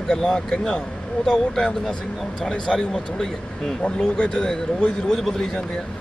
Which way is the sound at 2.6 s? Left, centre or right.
Left.